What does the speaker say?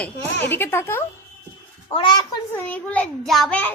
এদিকে তাকাও। ওরা এখন সুইমিং পুলে যাবে।